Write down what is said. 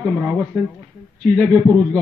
Rawestin چیلە بێ پروزگا.